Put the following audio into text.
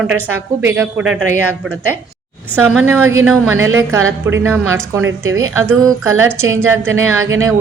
ಸಾಕು, ಬೇಗ ಕೂಡ ಡ್ರೈ ಆಗಿಬಿಡುತ್ತೆ. ಸಾಮಾನ್ಯವಾಗಿ ನಾವು ಮನೇಲೇ ಖಾರದ ಪುಡಿನ ಮಾಡಿಸ್ಕೊಂಡಿರ್ತೀವಿ. ಅದು ಕಲರ್ ಚೇಂಜ್ ಆಗ್ದೇ ಹಾಗೇನೆ.